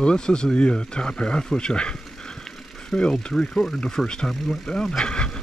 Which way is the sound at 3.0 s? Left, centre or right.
Left.